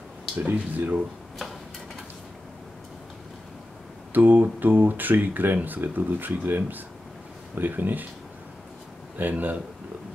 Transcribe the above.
Ready? 0 2 2 3 grams. Okay, 2 2 3 grams. Okay, finish. And.